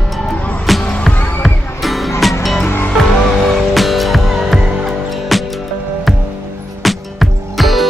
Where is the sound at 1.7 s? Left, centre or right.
Centre.